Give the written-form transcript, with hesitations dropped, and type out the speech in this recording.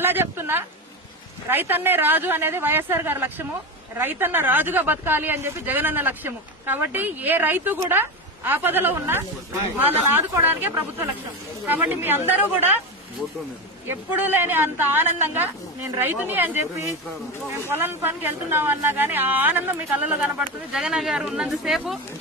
చెప్తున్నా, రైతన్నే రాజు అనేది వైఎస్ఆర్ గారి లక్ష్యము, రైతన్న రాజుగా బతకాలి అని చెప్పి జగనన్న లక్ష్యము. కాబట్టి ఏ రైతు కూడా ఆపదలో ఉన్నా వాళ్ళని ఆదుకోవడానికే ప్రభుత్వ లక్ష్యం. కాబట్టి మీ అందరూ కూడా ఎప్పుడూ లేని అంత ఆనందంగా నేను రైతుని అని చెప్పి మేము పొలం పనికి వెళ్తున్నాం అన్నా గానీ ఆ ఆనందం మీ కళ్ళలో కనబడుతుంది. జగన్ గారు ఉన్నంతసేపు.